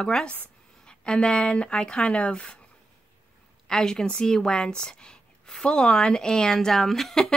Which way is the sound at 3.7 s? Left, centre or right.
Centre.